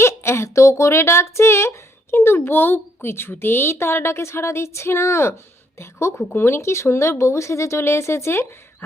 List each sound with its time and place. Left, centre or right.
0.0 s speech: left